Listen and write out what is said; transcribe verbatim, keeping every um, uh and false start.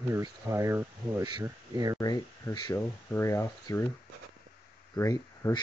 Her fire, Husher, aerate, her show, hurry off through. Great, her.